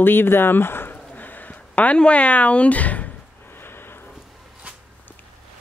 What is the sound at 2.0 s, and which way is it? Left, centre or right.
Speech, left.